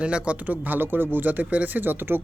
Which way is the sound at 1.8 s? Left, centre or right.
Right.